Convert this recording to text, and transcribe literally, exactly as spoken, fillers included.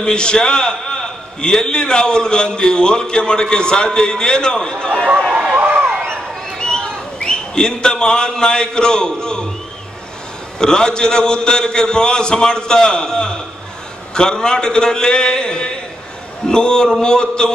ಅಮಿತ್ ಶಾ, ಎಲ್ಲಿ ರಾಹುಲ್ ಗಾಂಧಿ? ಹೋಲಿಕೆ ಮಾಡಕ್ಕೆ ಸಾಧ್ಯ ಇದೆಯೇನೋ? ಇಂಥ ಮಹಾನ್ ನಾಯಕರು ರಾಜ್ಯದ ಉದ್ದಕ್ಕೆ ಪ್ರವಾಸ ಮಾಡ್ತಾ ಕರ್ನಾಟಕದಲ್ಲಿ ನೂರ ಮೂವತ್ತು.